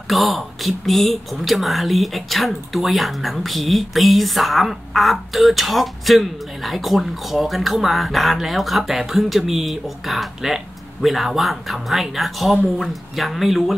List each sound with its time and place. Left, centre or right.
0.1 s speech: centre